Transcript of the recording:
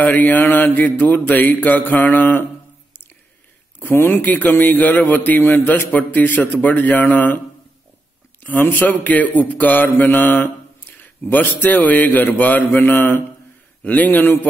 हरियाणा जी दूध दही का खाना, खून की कमी गर्भवती में 10% बढ़ जाना, हम सब के उपकार बिना, बसते हुए घर बार बिना, लिंग अनुपात।